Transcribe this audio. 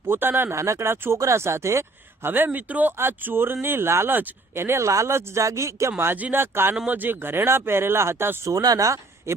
પોતાના નાનકડા છોકરા સાથે. હવે મિત્રો, આ ચોરની લાલચ, એને લાલચ જાગી કે માજીના કાનમાં જે ઘરેણાં પહેરેલા હતા સોનાના, એ